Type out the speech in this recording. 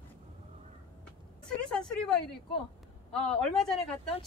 수리산 수리바위도 있고 얼마 전에 갔던.